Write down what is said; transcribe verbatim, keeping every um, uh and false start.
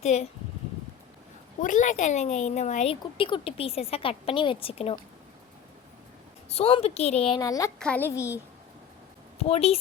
உருளைக்கிழங்கை இந்த மாதிரி குட்டி குட்டி பீசஸாக கட் பண்ணி வச்சுக்கணும். சோம்பு கீரையை நல்லா கழுவி பொடி.